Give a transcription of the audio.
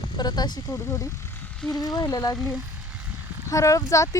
परत अशी थोडी थोडी हिरवी व्हायला लागली. हरळ जाती.